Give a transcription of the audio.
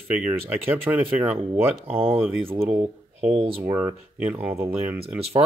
Figures, I kept trying to figure out what all of these little holes were in all the limbs, and as far